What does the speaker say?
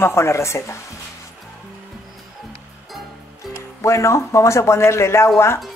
Vamos con la receta. Bueno, vamos a ponerle el agua.